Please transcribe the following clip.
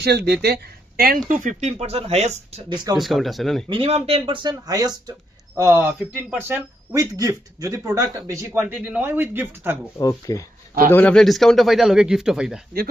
ডেতে 10 to 15% highest discount. Discount আছে না নি? Minimum 10%, highest 15% with gift. যদি প্রোডাক্ট বেশি কোয়ান্টিটি নয়, উইথ গিফট থাকবো। ওকে, তো দেখুন, আপনি ডিসকাউন্টও ফাইদা, লগে গিফটও ফাইদা। যেরকম।